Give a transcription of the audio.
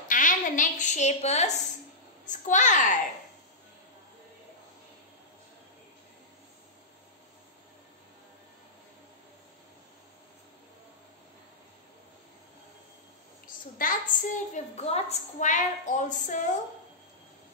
And the next shape is square. So that's it, we've got square also.